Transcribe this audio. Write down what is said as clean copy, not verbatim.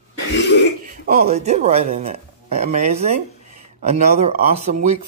Oh, they did write in it. Amazing. Another awesome week.